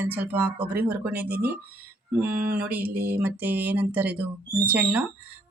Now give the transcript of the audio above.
ಸ್ವಲ್ಪ ಕೊಬ್ಬರಿ ಹುರ್ಕೊಂಡಿದ್ದೀನಿ. ನೋಡಿ ಇಲ್ಲಿ ಮತ್ತು ಏನಂತಾರೆ ಇದು ಹುಣಸೆಹಣ್ಣು.